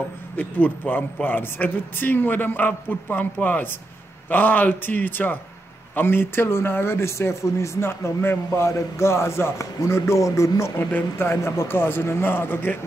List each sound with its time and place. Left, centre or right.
0.4 s speech: left
8.5 s speech: left
10.9 s speech: left